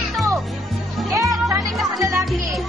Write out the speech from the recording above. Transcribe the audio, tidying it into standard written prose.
Ito. Yes, sali ka sa lalaki.